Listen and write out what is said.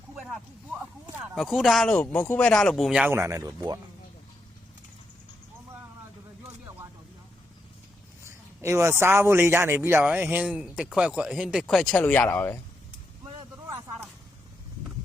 ခူးပဲထားခူးပိုးအခုလာတာ မခူးထားလို့မခူးပဲထားလို့ပူများကုန်တာနဲ့တို့ပိုးက ဘောမလာတော့ရော့ရက်သွားတော့ပြီးတော့ အေးဟိုစားဖို့လေးရနေပြီးတာပါပဲဟင်းတစ်ခွက်ဟင်းတစ်ခွက်ချက်လို့ရတာပါပဲ။ မလို့တို့ကစားတာ။